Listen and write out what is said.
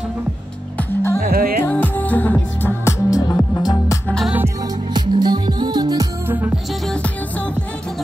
Oh yeah?